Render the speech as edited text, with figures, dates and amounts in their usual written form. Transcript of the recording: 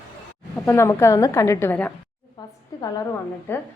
അപ്പം നമുക്കതൊന്ന് കണ്ടിട്ട് വരാം. ഫസ്റ്റ് കളർ വന്നിട്ട്.